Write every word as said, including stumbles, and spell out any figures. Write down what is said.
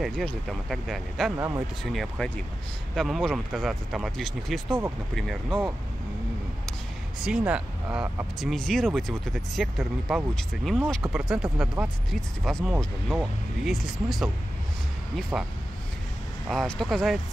Одежды там и так далее. Да, нам это все необходимо. Да, мы можем отказаться там от лишних листовок, например, но сильно а, оптимизировать вот этот сектор не получится. Немножко, процентов на двадцать-тридцать возможно, но есть ли смысл? Не факт. А что касается,